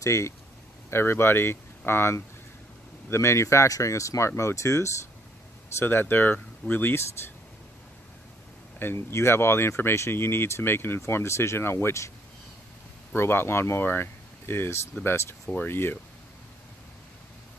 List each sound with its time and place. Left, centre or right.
0.0 s speech: left
5.8 s speech: left
8.7 s speech: left
13.1 s speech: left